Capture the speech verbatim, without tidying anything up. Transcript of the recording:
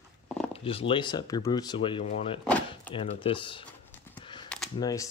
You just lace up your boots the way you want it, and with this nice